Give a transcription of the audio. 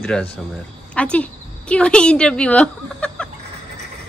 आची के को इन्टरभ्यू हो?